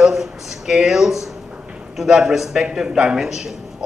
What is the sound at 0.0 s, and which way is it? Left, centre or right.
A man's voice, centre.